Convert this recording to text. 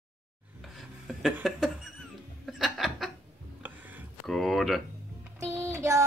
Good.